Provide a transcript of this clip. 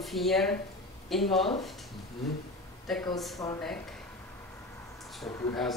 Fear involved that goes far back. So who has